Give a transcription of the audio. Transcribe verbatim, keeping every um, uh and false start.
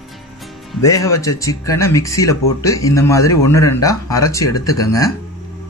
வேக வச்ச சிக்கனை மிக்சியில் போட்டு இந்த மாதிரி ஒன்று ரெண்டாக அரைச்சி எடுத்துக்கோங்க.